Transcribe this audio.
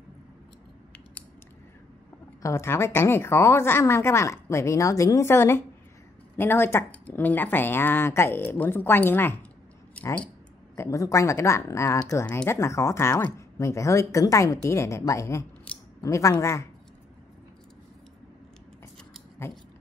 Tháo cái cánh này khó dã man các bạn ạ, bởi vì nó dính sơn ấy nên nó hơi chặt. Mình đã phải cậy bốn xung quanh như thế này. Đấy, cậy bốn xung quanh và cái đoạn cửa này rất là khó tháo này, mình phải hơi cứng tay một tí để bậy này nó mới văng ra. Đấy.